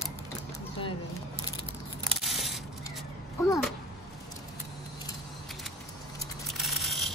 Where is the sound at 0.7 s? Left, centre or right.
Centre.